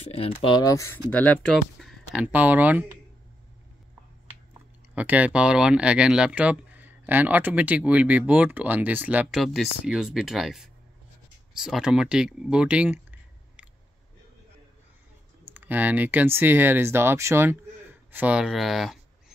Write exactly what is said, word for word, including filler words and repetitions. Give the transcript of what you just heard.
And power off the laptop and power on. Okay, power on again laptop, and automatic will be boot on this laptop, this U S B drive. It's automatic booting, and you can see here is the option for uh,